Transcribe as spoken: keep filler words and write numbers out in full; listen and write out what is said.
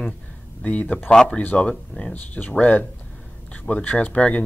The, the properties of it. It's just red. Whether transparent, again,